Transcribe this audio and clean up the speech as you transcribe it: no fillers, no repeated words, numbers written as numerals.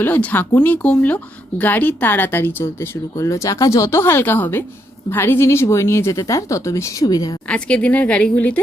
ঝাঁকুনি কমলো, গাড়ি তাড়াতাড়ি চলতে শুরু করলো। চাকা যত হালকা হবে, ভারী জিনিস বয়ে নিয়ে যেতে তার তত বেশি সুবিধা হবে। আজকের দিনের গাড়িগুলিতে।